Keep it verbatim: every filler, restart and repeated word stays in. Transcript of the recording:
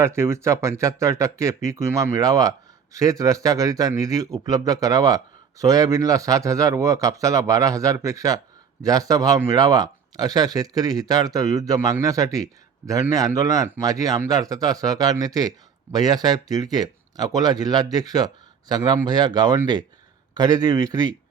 तेवीसचा पंच्याहत्तर टक्के पीक विमा मिळावा, शेत रस्त्याकरिता निधी उपलब्ध करावा, सोयाबीनला सात हजार व कापसाला बारा हजारपेक्षा जास्त भाव मिळावा, अशा शेतकरी हितार्थ विविध मागण्यासाठी धरणे आंदोलनात माजी आमदार तथा सहकार नेते भैयासाहेब तिडके, अकोला जिल्हाध्यक्ष संग्रामभैया गावंडे, खरेदी विक्री.